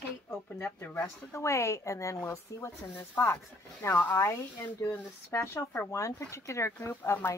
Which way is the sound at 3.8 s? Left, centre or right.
Left.